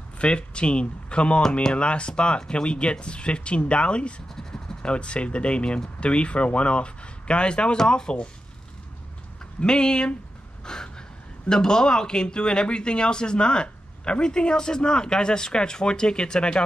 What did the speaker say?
15. Come on, man. Last spot. Can we get $15? That would save the day, man. 3 for 1 off. Guys, that was awful. Man. The blowout came through and everything else is not. Everything else is not. Guys, I scratched 4 tickets and I got